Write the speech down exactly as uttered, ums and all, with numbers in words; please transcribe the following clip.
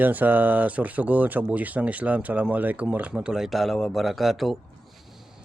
Yan sa Sorsogon, sa Boses ng Islam. Assalamualaikum warahmatullahi ta'ala wabarakatuh.